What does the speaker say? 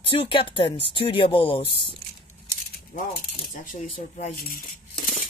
Two captains, two Diabolos. Wow, that's actually surprising.